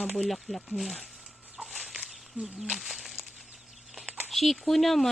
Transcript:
Bulaklak niya. Chico naman.